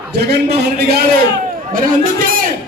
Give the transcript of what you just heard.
జగన్మోహన్ రెడ్డి గారు. మరి అందుకే.